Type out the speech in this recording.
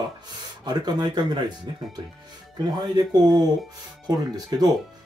あるかないかぐらいですね、本当に。この範囲でこう、掘るんですけど、